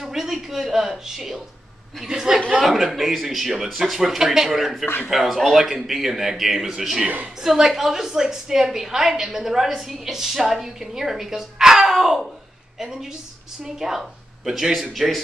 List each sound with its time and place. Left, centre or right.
0.0 s a woman's voice: centre
4.8 s speech: left
5.1 s a woman's voice: centre
13.7 s speech: centre